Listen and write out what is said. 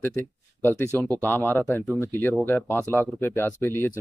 थे, गलती से उनको काम आ रहा था, इंटरव्यू में क्लियर हो गया, 5 लाख रुपए ब्याज पे लिए।